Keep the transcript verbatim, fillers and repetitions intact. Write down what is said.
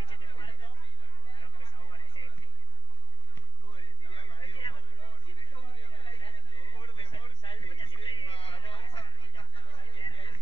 Muerto. Conozco esa uva de.